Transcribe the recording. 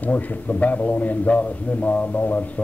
Worship the Babylonian goddess Nimrod and all that stuff.